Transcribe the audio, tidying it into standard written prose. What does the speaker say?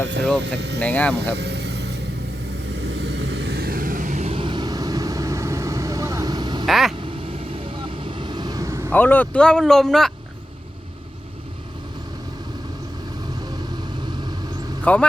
สโลปในงามครับ อะ เอาโลดตัวมันลมเนาะ เขามา